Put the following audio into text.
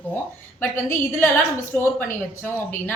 But வந்து இதுலலாம் நம்ம ஸ்டோர் பண்ணி வச்சோம் அப்படின்னா.